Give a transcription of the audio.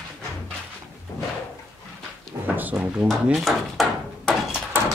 Some room here.